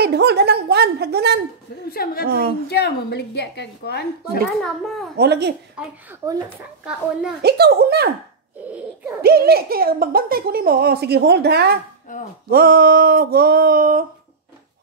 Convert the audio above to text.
Hold anang kuan, hagdanan. Unsa mga to India, mamaligya kag kuan. Wala na, ma. O lagi. Ay, una sa kauna. Ikaw una. Ikaw. Dili kay magbantay ko nimo. Oh, sige, hold ha. Oh. Go, go.